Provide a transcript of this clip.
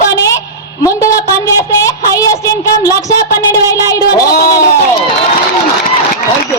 ముందుగా పనిచేస్తే highest income 1,12,512 రూపాయలు. Thank you.